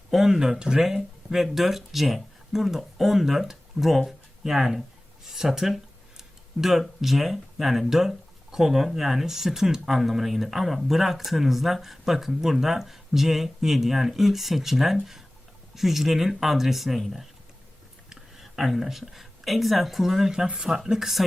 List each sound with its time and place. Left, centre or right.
0.1 s speech: centre
0.9 s speech: centre